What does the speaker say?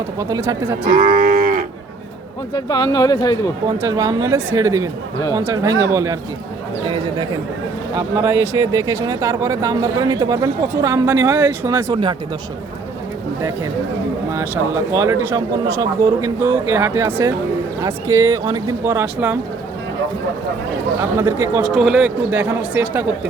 কত হলে ছাড়তে চাচ্ছেন? 50-52 হলে ছেড়ে দেবো। 50-52 হলে ছেড়ে দিবেন। 50 ভাঙ্গা বলে আর কি। এই যে দেখেন, আপনারা এসে দেখে শুনে তারপরে দাম দর করে নিতে পারবেন। প্রচুর আমদানি হয় এই সোনাইচন্ডী হাটে। দর্শক দেখেন, মাশাল্লাহ, কোয়ালিটি সম্পন্ন সব গরু কিন্তু এই হাটে আছে। আজকে অনেকদিন পর আসলাম, আপনাদেরকে কষ্ট হলেও একটু দেখানোর চেষ্টা করতে।